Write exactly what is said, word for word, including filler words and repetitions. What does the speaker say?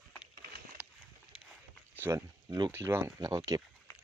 ส่วนลูกที่ร่วงเราก็เก็บ